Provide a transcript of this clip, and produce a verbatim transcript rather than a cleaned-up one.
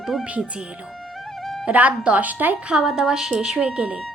ভিজে এলো। রাত দশটায় খাওয়া দাওয়া শেষ হয়ে গেলে।